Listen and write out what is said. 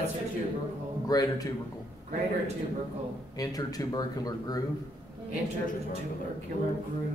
Lesser tubercle. Greater tubercle. Greater tubercle. Intertubercular groove. Intertubercular groove.